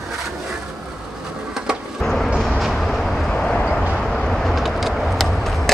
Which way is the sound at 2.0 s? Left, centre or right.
Centre.